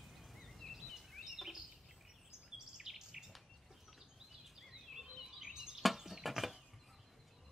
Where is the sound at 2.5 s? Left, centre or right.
Centre.